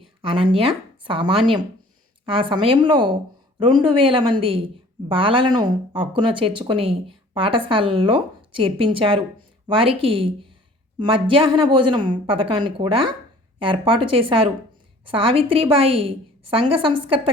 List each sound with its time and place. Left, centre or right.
0.0 s a woman's voice: centre